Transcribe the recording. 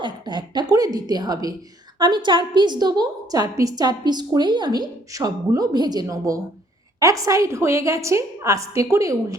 একটা একটা করে দিতে হবে। আমি 4 পিস দেবো, 4 পিস 4 পিস করেই আমি সবগুলো ভেজে নেবো। এক সাইড হয়ে গেছে, আস্তে করে উল্টে।